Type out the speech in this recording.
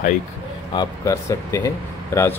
Hike आप कर सकते हैं।